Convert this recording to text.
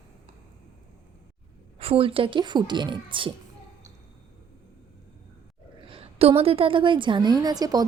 ফুলটাকে ফুটিয়ে নিচ্ছি। তোমাদের দাদাভাই জানেই না যে পদ্ম।